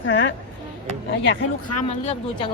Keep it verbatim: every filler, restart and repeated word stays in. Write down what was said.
ค้า อยากให้ลูกค้ามาเลือกดูจัง